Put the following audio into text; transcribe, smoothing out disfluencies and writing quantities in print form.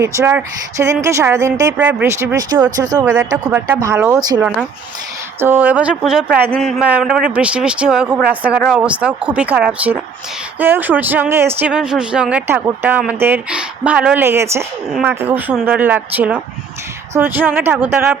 ছিল। আর সেদিনকে সারাদিনটাই প্রায় বৃষ্টি বৃষ্টি হচ্ছিলো, তো ওয়েদারটা খুব একটা ভালোও ছিল না। তো এবছর পুজোর প্রায় দিন মোটামুটি বৃষ্টি বৃষ্টি হয়ে খুব রাস্তাঘাটের অবস্থাও খুবই খারাপ ছিল। যাই হোক, সুরুচি সঙ্গে এসেছি এবং সুরুচি সঙ্গের ঠাকুরটা আমাদের ভালো লেগেছে, মাকে খুব সুন্দর লাগছিলো। সুরুচি সঙ্গে ঠাকুর দেখার।